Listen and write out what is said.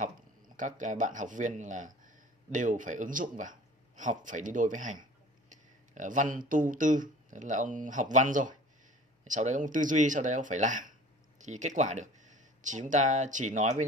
Học các bạn học viên là đều phải ứng dụng vào, học phải đi đôi với hành. Văn tu tư, tức là ông học văn rồi, sau đấy ông tư duy, sau đấy ông phải làm thì kết quả được. Chỉ chúng ta chỉ nói với.